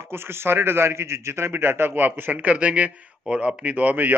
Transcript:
आपको उसके सारे डिज़ाइन की जितना भी डाटा को आपको सेंड कर देंगे और अपनी दुआ में।